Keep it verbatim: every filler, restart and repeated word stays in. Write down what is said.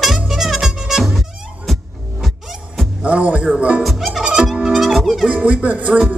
I don't want to hear about it. Now, we, we, we've been through this.